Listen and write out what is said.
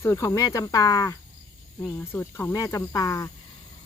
สูตรของแม่จำปา สูตรของแม่จำปา